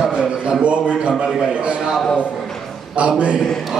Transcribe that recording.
Ngibonge igama likaYesu. Amen.